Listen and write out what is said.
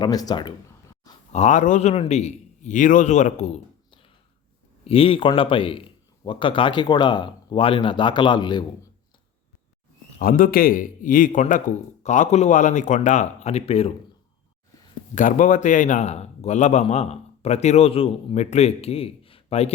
వరమిస్తాడు. ఆ రోజు నుండి ఈ రోజు వరకు ఈ కొండపై ఒక్క కాకి కూడా వాలిన దాఖలాలు లేవు. అందుకే ఈ కొండకు కాకులు వాలని కొండ అని పేరు. గర్భవతి అయిన గొల్లభామ ప్రతిరోజు మెట్లు ఎక్కి పైకి.